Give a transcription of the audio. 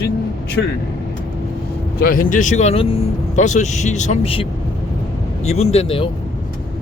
진출. 자, 현재 시간은 5시 32분 됐네요.